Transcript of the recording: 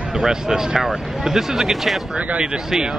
The rest of this tower. But this is a good chance for everybody to see.